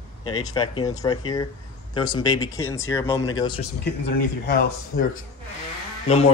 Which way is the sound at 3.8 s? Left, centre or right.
Left.